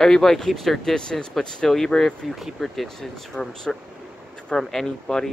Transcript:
Everybody keeps their distance, but still, even if you keep your distance from anybody.